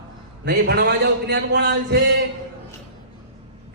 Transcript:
નહીં ભણવા જાવ, જ્ઞાન કોણ આલશે?